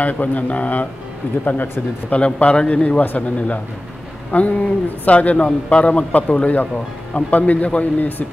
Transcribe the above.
Ko niya na higit ang aksidente. Talagang parang iniiwasan na nila ako. Ang sa akin noon, para magpatuloy ako, ang pamilya ko iniisip.